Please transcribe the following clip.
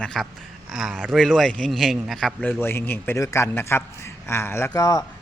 นะครับ รวยๆเฮงๆนะครับรวยๆเฮงๆไปด้วยกันนะครับ แล้วก็